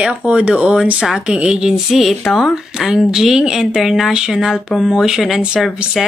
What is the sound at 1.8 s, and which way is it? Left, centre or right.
Speech, centre.